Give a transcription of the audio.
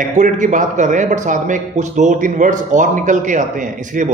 Accurate की बात कर रहे हैं, बट साथ में कुछ 2-3 वर्ड्स और निकल के आते हैं, इसलिए।